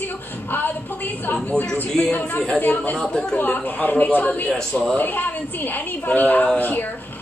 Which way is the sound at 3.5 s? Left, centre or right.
Left.